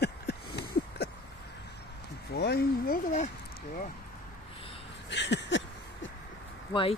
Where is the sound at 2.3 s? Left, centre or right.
Left.